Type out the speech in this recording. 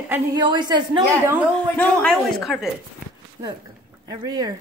And he always says, no, I don't. No, I don't. I always carve it. Look, every year.